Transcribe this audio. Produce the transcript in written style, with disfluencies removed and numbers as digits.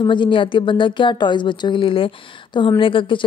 समझ ही नहीं आती है बंदा क्या टॉयज़ बच्चों के लिए ले। तो हमने कहा कि।